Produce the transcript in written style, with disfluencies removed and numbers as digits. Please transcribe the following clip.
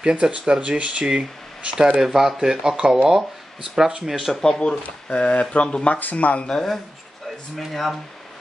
544 W około. Sprawdźmy jeszcze pobór prądu maksymalny. Tutaj zmieniam.